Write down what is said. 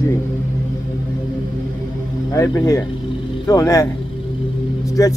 Right up in here. Feeling that. Stretch.